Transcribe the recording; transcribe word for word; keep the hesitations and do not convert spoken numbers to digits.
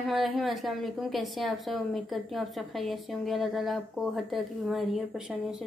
अस्सलाम वालेकुम। कैसे हैं आप सब? उम्मीद करती हूँ आप सब खैरियत से होंगे। अल्लाह ताला आपको हर तरह की बीमारी और परेशानियों से।